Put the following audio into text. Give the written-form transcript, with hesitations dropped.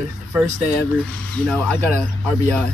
First day ever, you know, I got a RBI.